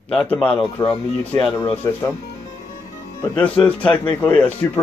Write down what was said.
Not the monochrome that you'd see on a real system. But this is technically a Super